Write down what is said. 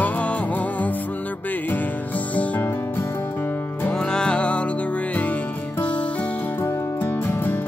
From their base, going out of the race.